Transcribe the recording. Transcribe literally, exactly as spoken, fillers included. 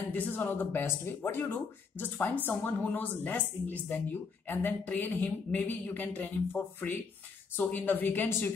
And this is one of the best way. What you do, just find someone who knows less English than you and then train him. Maybe you can train him for free. So in the weekends you